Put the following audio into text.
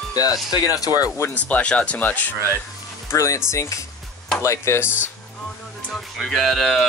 Yeah, it's big enough to where it wouldn't splash out too much. Right. Brilliant sink like this. Oh no, the dog. We got